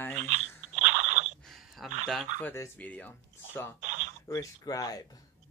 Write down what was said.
I'm done for this video. So, subscribe.